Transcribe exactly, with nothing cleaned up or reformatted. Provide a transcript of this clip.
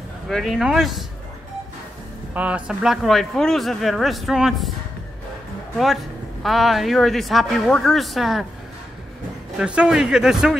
Very nice. Uh, some black and white photos of the restaurants. Right. Uh, here are these happy workers. Uh, they're so eager. They're so.